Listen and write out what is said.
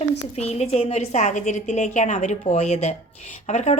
Feel ചെയ്യുന്ന ഒരു സാഹചര്യത്തിലേക്കാണ് അവർ പോയത്. അവർക്കവിടെ.